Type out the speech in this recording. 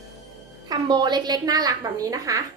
ทำโบเล็กๆ น่ารักแบบนี้นะคะ